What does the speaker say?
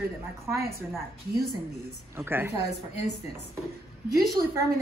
That my clients are not using these. Okay. Because, for instance, usually FermiNet